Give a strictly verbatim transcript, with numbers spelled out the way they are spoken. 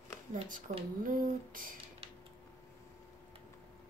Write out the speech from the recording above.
Let's go loot.